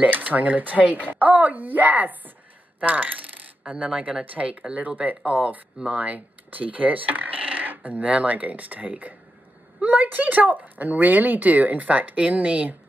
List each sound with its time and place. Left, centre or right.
0.0 s speech: right
2.8 s coin: right
3.7 s speech: right